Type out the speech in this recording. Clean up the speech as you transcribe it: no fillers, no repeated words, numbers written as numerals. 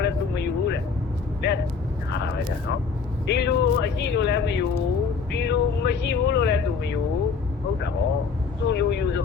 လည်းသူမယူဘူးတဲ့လက်ဟာပဲနော်ဒီလူအရှိလို့လည်းမယူဒီလူမရှိဘူးလို့လည်းသူမယူဟုတ်တာပေါ့သူလူယူဆို။